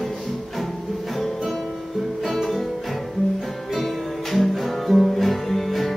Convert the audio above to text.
(no speech)